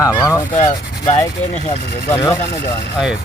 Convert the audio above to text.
હાલવાનો. કેમ કે બાઈક એ નહીં આપણું, ગામમાં સામે જવાનું. હા, એ.